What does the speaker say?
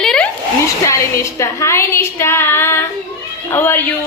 निष्ठा आली, निष्ठा. Hi Nishtha, how are you?